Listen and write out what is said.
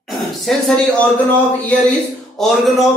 Sensory organ of ear is organ of